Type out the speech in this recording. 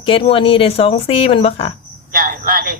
7 งวดนี้ได้ 24 แม่นบ่ค่ะ จ้ะ ว่าได้